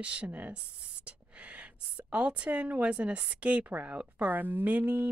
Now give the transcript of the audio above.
Alton was an escape route for a mini